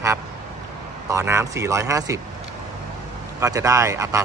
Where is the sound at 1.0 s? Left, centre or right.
Centre.